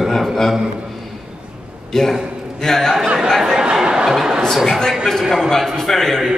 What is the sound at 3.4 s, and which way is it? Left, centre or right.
Chatter, centre.